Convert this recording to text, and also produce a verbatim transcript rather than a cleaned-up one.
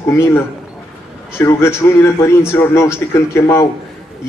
Cu milă și rugăciunile părinților noștri când chemau.